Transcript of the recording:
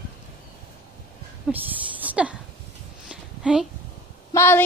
My sister. Hey? Marley.